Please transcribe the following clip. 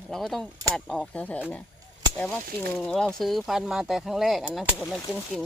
เราก็ต้องตัดออกแถวๆเนี้ยแต่ว่ากิ่งเราซื้อพันธุ์มาแต่ครั้งแรกนะทุกคนมันเป็นกิ่ง